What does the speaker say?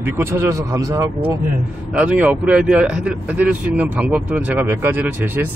믿고 찾아줘서 감사하고 예. 나중에 업그레이드 해드릴 수 있는 방법들은 제가 몇 가지를 제시했어요.